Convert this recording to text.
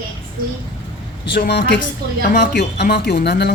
So, ang mga cakes, ang mga Q na lang.